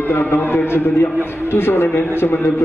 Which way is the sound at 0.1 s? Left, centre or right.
Left.